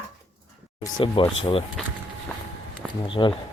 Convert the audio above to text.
Все бачили. На жаль.